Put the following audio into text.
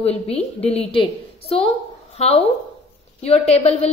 Will be deleted. So how your table will